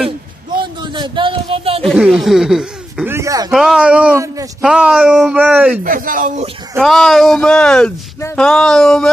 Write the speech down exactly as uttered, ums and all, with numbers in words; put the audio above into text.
Gondold el, belőle, belőle. Igen. Három, három, egy. Három, egy. Három,